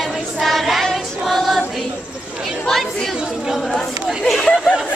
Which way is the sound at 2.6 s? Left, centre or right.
Centre.